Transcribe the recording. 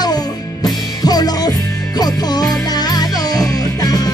を殺すことなのだ。